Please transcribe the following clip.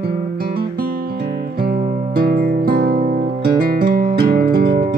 (no speech)